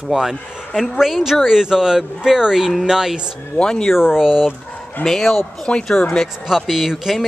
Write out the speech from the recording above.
One. And Ranger is a very nice 1-year-old male pointer mix puppy who came